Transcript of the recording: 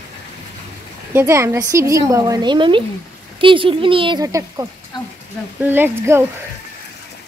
यहाँ चाहिँ हाम्रो शिवलिङ्ग भवन है मम्मी, त्रिशुल पनि यहीँ छ टक्क। Let's go.